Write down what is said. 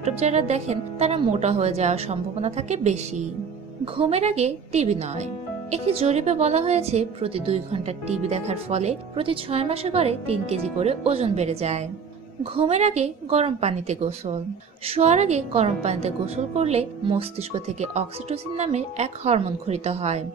যারা দেখেন তারা মোটা হয়ে যাওয়ার সম্ভাবনা থাকে বেশি। ঘুমের আগে টিভি নয়। একটি জরিপে বলা হয়েছে প্রতি 2 ঘন্টা টিভি দেখার ফলে প্রতি 6 মাসে গড়ে 3 কেজি করে ওজন বেড়ে যায়। ঘুমের আগে গরম পানিতে গোসল। শোয়ার আগে গরম পানিতে গোসল করলে মস্তিষ্ক থেকে অক্সিটোসিন নামের এক হরমোন ক্ষরিত হয়।